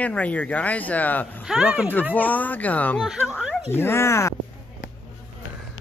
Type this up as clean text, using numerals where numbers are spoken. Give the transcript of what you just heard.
Right here, guys. Welcome to the vlog. Well, how are you? Yeah.